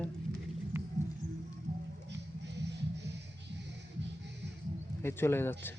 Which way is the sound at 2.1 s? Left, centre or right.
Right.